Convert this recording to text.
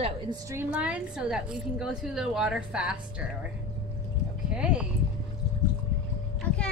In streamlined so that we can go through the water faster. Okay. Okay.